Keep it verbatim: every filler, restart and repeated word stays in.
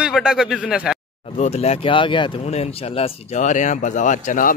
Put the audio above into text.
भी बड़ा कोई बिजनेस है। दुध लैके आ गया ते हुण इंशाअल्लाह असी जा रहे हैं बाजार चनाब।